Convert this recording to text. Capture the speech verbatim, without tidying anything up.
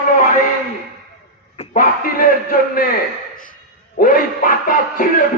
আইন বাতিলের জন্য ওই পাতা ছিঁড়ে।